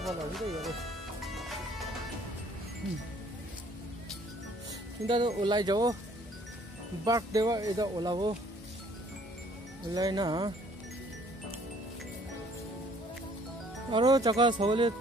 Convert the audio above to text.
Bhal ase de yate. Etia toh ulai jabo. Park te para etia ulabo. Ulai na. Aro jaga sabole.